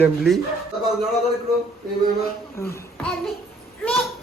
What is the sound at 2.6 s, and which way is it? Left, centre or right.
Speech, centre.